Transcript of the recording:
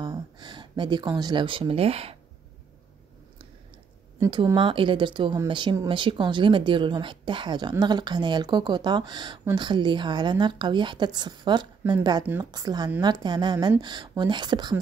ما décongelاوش مليح. نتوما الا درتوهم ماشي congelés ما ديروا لهم حتى حاجة. نغلق هنايا الكوكوطه ونخليها على نار قوية حتى تصفر، من بعد نقص لها النار تماما ونحسب.